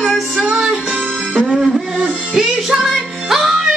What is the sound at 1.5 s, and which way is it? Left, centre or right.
Music, centre.